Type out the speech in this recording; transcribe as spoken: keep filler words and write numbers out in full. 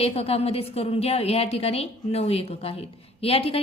एककामध्येच करून घ्या. या ठिकाणी नऊ एकक आहेत. या ठिकाणी.